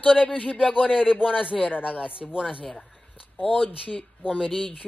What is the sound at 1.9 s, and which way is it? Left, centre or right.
Speech, right.